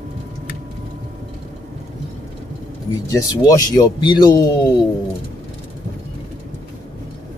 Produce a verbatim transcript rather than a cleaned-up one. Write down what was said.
We just wash your pillow.